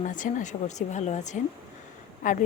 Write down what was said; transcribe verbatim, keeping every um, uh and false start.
আছেন? আশা করছি ভালো আছেন। আর।